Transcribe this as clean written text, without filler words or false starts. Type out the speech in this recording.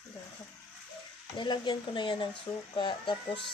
Nilagyan ko na yan ng suka. Tapos,